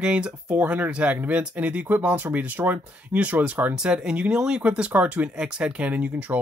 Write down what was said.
Gains 400 attack and defense, and if the equipped monster will be destroyed, you destroy this card instead, and you can only equip this card to an X-Head Cannon you control.